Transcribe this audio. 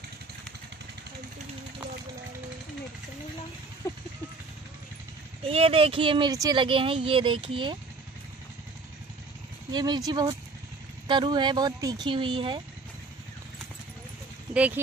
Aunty जी भी blog बना रही है। मिर्च नहीं ला। ये देखिए मिर्ची लगे हैं, ये देखिए, ये मिर्ची बहुत करू है, बहुत तीखी हुई है। देखिए।